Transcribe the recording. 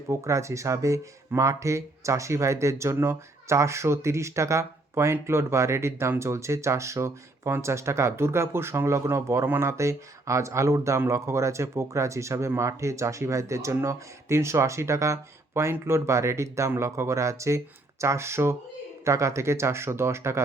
পোখরাজ হিসাবে মাঠে চাষি ভাইদের জন্য 430 টাকা, পয়েন্ট লোড বা রেডির দাম চলছে 450 টাকা। দুর্গাপুর সংলগ্ন বড়মানাতে আজ আলুর দাম লক্ষ্য করা যাচ্ছে পোখরাজ হিসাবে মাঠে চাষি ভাইদের জন্য 380 টাকা, পয়েন্ট লোড বা রেডির দাম লক্ষ্য করা যাচ্ছে 400 টাকা থেকে 410 টাকা।